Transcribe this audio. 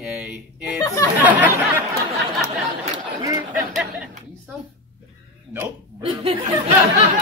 A. It's stuff? Nope.